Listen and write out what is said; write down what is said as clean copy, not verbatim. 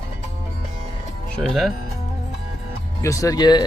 Şöyle gösterge.